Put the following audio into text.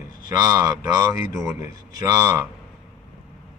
His job, dog. He doing his job.